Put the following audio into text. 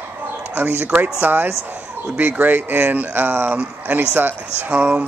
He's a great size, would be great in any size home.